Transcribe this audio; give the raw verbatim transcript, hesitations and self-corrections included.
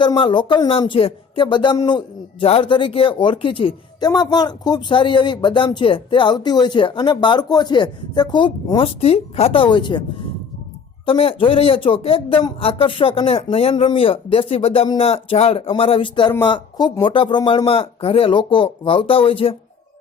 વિસ્તારમાં લોકલ નામ છે કે બદામનું ઝાડ તરીકે ઓળખી છે. તેમાં પણ ખૂબ સારી એવી બદામ છે તે આવતી હોય છે અને બાળકો છે તે ખૂબ હોંશથી ખાતા હોય છે. તમે જોઈ રહ્યા છો કે એકદમ આકર્ષક અને નયનરમ્ય દેશી બદામના ઝાડ અમારા વિસ્તારમાં ખૂબ મોટા પ્રમાણમાં ઘરે લોકો વાવતા હોય છે.